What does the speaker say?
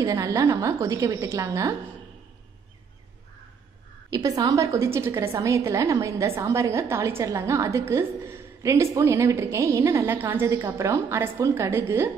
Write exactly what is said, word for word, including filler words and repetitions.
இதை நல்லா நம்ம கொதிக்க விட்டுக்கலாங்க. இப்போ சாம்பார் கொதிச்சிட்டு இருக்கிற சமயத்தில் நம்ம இந்த சாம்பாரை தாளிச்சிடலாங்க. அதுக்கு ரெண்டு ஸ்பூன் எண்ணெய் விட்டுருக்கேன். எண்ணெய் நல்லா காஞ்சதுக்கு அப்புறம் அரை ஸ்பூன் கடுகு.